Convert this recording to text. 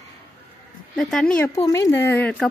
இந்த தண்ணி எப்போவுமே இந்த கப்.